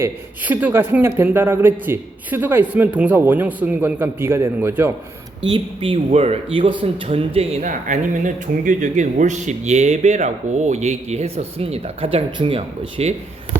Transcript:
Should가 생략된다라 그랬지. Should가 있으면 동사 원형 쓰는 거니까 be가 되는 거죠. It be war, 이것은 전쟁이나 아니면은 종교적인 worship, 예배라고 얘기했었습니다. 가장 중요한 것이.